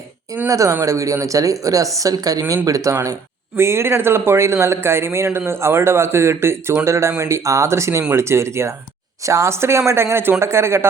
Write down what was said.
ഇന്നത്തെ നമ്മുടെ വീഡിയോ എന്ന് വെച്ചാൽ ഒരു അസൽ കരിമീൻ പിടുത്തമാണ്. വീടിനടുത്തുള്ള പുഴയിൽ നല്ല കരിമീനുണ്ടെന്ന് അവളുടെ വാക്ക് കേട്ട് ചൂണ്ടലിടാൻ വേണ്ടി ആദർശിനെയും വിളിച്ചു വരുത്തിയതാണ്. ശാസ്ത്രീയമായിട്ട് എങ്ങനെ ചൂണ്ടക്കാരെ കേട്ടാ.